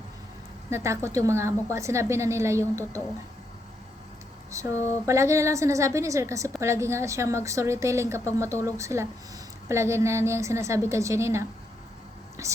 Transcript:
Natakot yung mga amo ko at sinabi na nila yung totoo. So, palagi na lang sinasabi ni sir kasi palagi nga siya mag-storytelling kapag matulog sila. Palagi na niyang sinasabi kay Jenny na